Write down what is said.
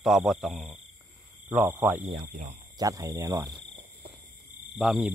ต่อบ่ต้องรอคอยอีหยังพี่น้อง จัดให้แน่นอน บ่าวมี